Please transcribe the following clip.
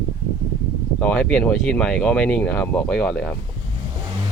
ต่อให้เปลี่ยนหัวฉีดใหม่ก็ไม่นิ่งนะครับ บอกไว้ก่อนเลยครับ